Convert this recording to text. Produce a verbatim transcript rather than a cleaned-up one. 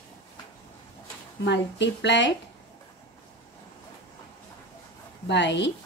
Multiplied by.